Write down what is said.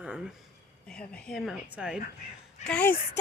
I have him outside. Guys,